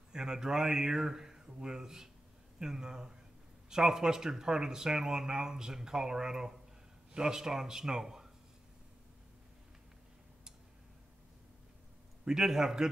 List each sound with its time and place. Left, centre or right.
0.1 s speech: centre
12.3 s speech: centre